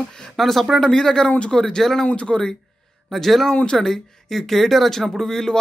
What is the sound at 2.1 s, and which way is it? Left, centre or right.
Speech, left.